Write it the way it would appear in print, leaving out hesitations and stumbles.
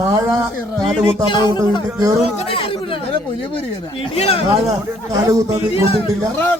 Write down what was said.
താഴെ കാല് കുത്താത്തത് കൊണ്ട് വീണ്ടും കയറും. താഴെ കാല് കുത്താതെ കുത്തിയിട്ടില്ല.